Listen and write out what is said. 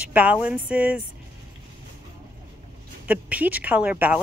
Balances, the peach color balance.